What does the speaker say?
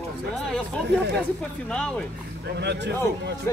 Não, eles vão vir pra final, ué.